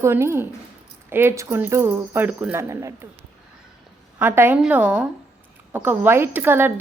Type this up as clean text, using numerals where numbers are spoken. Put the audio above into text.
కొని ఏడ్చుకుంటూ పడుకున్నాను అన్నట్టు. ఆ టైంలో ఒక వైట్ కలర్.